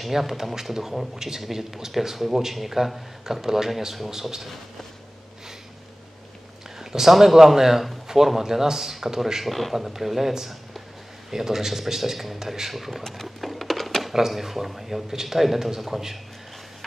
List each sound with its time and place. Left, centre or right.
0.0 s speech: centre
6.8 s speech: centre
13.0 s a sound: centre
14.1 s speech: centre